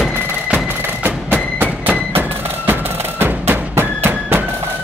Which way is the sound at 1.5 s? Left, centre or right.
Right.